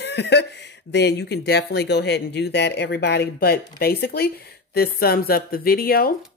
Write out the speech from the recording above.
then you can definitely go ahead and do that, everybody. But basically, this sums up the video.